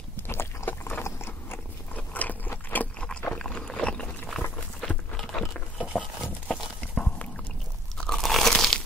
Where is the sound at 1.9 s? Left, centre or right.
Left.